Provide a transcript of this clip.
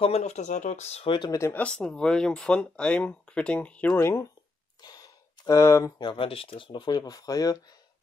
Willkommen auf der Sardox, heute mit dem ersten Volume von I'm Quitting Heroing. Ja, während ich das von der Folie befreie.